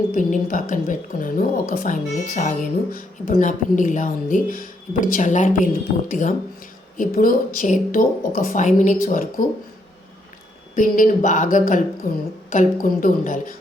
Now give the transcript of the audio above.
పిండిని పక్కన పెట్టుకున్నాను. ఒక 5 మినిట్స్ ఆగాను. ఇప్పుడు నా పిండి ఇలా ఉంది. ఇప్పుడు చల్లారిపోయింది పూర్తిగా. ఇప్పుడు చేత్తో ఒక 5 మినిట్స్ వరకు పిండిని బాగా కలుపుకుంటూ ఉండాలి.